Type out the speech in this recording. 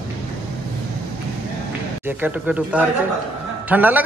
Jacket वैकेट उतार के ठंडा लगा।